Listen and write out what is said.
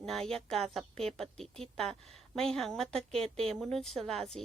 nāyakā, sabbe patiṭṭhitā mayhaṃ matthake te munissarā.